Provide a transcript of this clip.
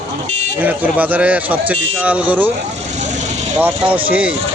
গোপীনাথপুর বাজারে সবচেয়ে বিশাল গরু, কালারটাও সেই।